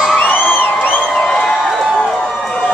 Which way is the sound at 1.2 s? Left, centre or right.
Centre.